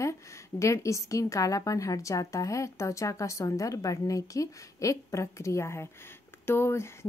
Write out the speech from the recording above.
Dead skin, कालापन हट जाता है, त्वचा का सौंदर्य बढ़ने की एक प्रक्रिया है। तो।